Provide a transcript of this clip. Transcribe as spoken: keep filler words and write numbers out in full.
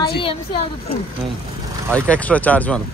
Hmm hike extra charge Mann.